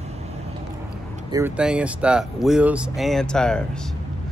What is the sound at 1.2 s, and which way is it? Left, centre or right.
Speech, centre.